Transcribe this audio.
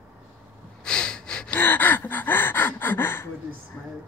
Everybody smile.